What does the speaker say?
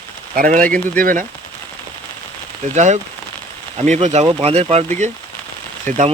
তার বেলায় কিন্তু দেবে না। তো যাই হোক, আমি এরপর যাবো বাঁধের পাড় দিকে, সে।